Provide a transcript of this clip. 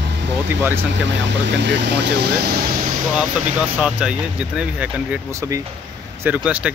बहुत ही भारी संख्या में यहाँ पर कैंडिडेट पहुँचे हुए हैं। तो आप सभी का साथ चाहिए, जितने भी है कैंडिडेट वो सभी से रिक्वेस्ट है।